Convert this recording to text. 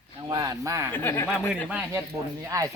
จังว่ามามื้อนี้มาเฮ็ดบุญนี่อ้าย